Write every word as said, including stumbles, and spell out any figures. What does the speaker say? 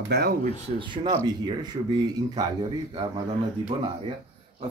Bell, which is, should not be here, should be in Cagliari, uh, Madonna di Bonaria. But